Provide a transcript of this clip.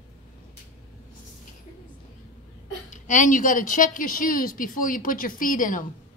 And you got to check your shoes before you put your feet in them.